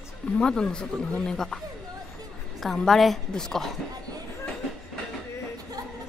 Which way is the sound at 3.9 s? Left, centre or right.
Right.